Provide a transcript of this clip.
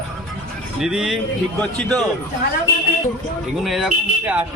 দিদি ঠিক করছি তো? এগুলো এরকম মুখে।